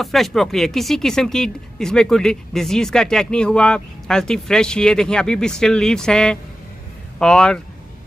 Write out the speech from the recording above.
Fresh broccoli है, किसी किस्म की इसमें कोई डिजीज़ का अटैक नहीं हुआ, हेल्थी फ्रेश। ये देखें अभी भी स्टिल लीव्स हैं और।